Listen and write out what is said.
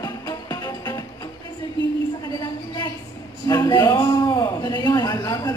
Mr. Cutie sa kanilang next challenge. Hello! Ito na yun. Hala.